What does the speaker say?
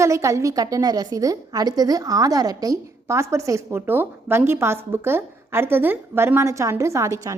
கல்வி கட்டண ரசீது, அடுத்தது ஆதார் அட்டை, passport size photo, வங்கி பாஸ்புக்கு, அடுத்தது வருமானச் சான்று, சாதிச் சான்று.